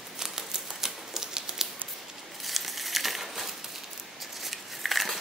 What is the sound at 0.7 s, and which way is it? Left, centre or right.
Typewriter, centre.